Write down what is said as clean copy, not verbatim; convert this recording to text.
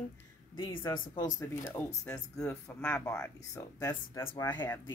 These are supposed to be the oats that's good for my body. So that's why I have these.